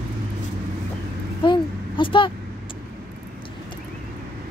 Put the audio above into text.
Ven, Aspa.